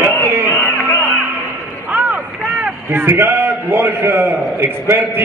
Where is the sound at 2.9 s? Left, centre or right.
Right.